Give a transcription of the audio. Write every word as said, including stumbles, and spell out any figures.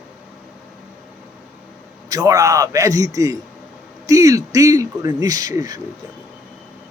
জরা ব্যাধিতে তিল তিল করে নিঃশেষ হয়ে যাবে।